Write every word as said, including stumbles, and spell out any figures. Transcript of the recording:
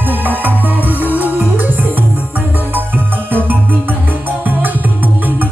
Mengapa baru sekarang engkau menghina diriku?